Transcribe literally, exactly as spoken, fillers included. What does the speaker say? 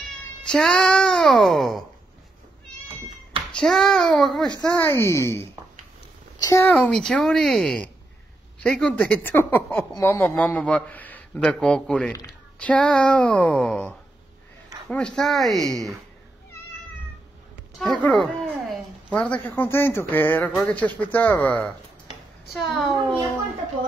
Ciao! Ciao, ma come stai? Ciao, micione! Sei contento? Mamma, mamma, da coccole. Ciao! Come stai? Ciao, Eccolo. Amore. Guarda che contento che era qua che ci aspettava. Ciao.